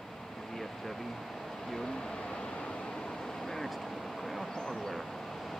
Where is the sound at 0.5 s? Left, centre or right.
Centre.